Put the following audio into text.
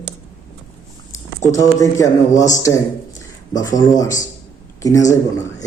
কোথাও থেকে আপনি ওয়াচ টাইম বা ফলোয়ার্স কিনা যাইব না।